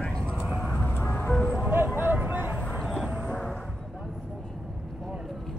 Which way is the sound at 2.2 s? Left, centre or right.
Right.